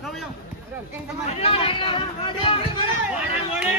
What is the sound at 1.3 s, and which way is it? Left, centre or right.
Speech, centre.